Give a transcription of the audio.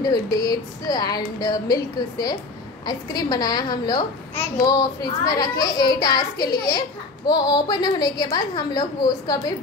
Dates and milk से ice cream बनाया हम लोग। वो फ्रिज में रखे 8 आवर्स के लिए। वो ओपन होने के बाद हम लोग वो उसका भी।